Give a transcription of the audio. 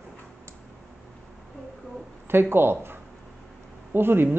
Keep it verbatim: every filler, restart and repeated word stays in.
Take off. Take off. 옷을 입는.